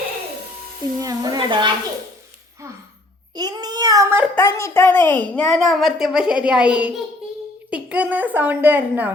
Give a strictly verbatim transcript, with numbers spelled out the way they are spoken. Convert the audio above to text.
പിന്നെ അങ്ങനെടാ. ഇനി അമർത്താഞ്ഞിട്ടാണേ, ഞാൻ അമർത്തിയപ്പോ ശരിയായി. ടിക്കുന്ന സൗണ്ട് വരണം.